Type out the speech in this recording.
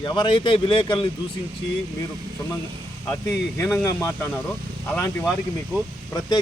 ఎవరైతే విలేకరుల్ని దూషించి మీరు క్షుణ్ణంగా అతి హీనంగా మాట్లాడినారో అలాంటి వారికి మీకు ప్రత్యేక.